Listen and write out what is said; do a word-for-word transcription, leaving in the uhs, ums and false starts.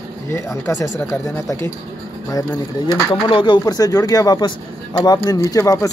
ये हल्का सा इस तरह कर देना ताकि बाहर ना निकले। ये मुकम्मल हो गया, ऊपर से जुड़ गया वापस। अब आपने नीचे वापस।